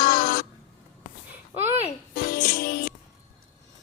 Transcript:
เฮ้ย